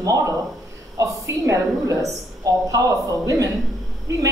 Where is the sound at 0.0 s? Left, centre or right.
Right.